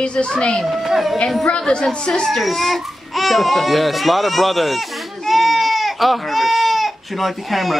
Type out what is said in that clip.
Jesus' name. And brothers and sisters. Yes, a lot of brothers. Oh. She don't like the camera.